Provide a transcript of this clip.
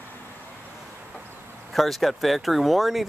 Car's got factory warranty.